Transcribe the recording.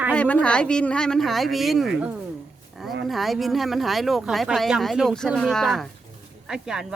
ให้มันหายวิน ให้มันหายวิน เออ ให้มันหายวิน ให้มันหายโรคหายภัย หายโรคชรา อาจารย์